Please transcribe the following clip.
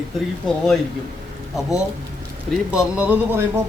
ഇത്രയ്ക്ക് കുറവായിരിക്കും. അപ്പോൾ 3 ബർണർ എന്ന് പറയുമ്പോൾ